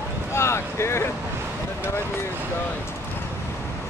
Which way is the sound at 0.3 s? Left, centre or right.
Left.